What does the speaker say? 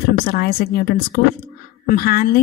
From Sir Isaac Newton School. I'm handling